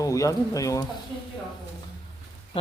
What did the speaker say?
의아겠네요. 신지라고.